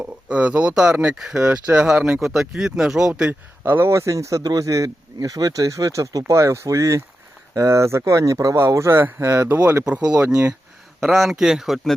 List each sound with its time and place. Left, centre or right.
0.0 s speech: centre
3.6 s speech: right
9.5 s speech: right
11.0 s speech: centre